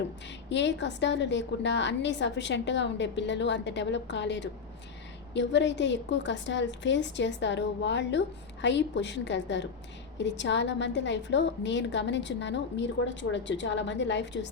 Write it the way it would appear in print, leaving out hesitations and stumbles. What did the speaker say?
ఏ కష్టాలు లేకుండా అన్నీ సఫిషియెంట్గా ఉండే పిల్లలు అంత డెవలప్ కాలేరు. ఎవరైతే ఎక్కువ కష్టాలు ఫేస్ చేస్తారో వాళ్ళు హై పొజిషన్కి వెళ్తారు. ఇది చాలామంది లైఫ్లో నేను గమనించున్నాను, మీరు కూడా చూడొచ్చు. చాలామంది లైఫ్ చూస్తే.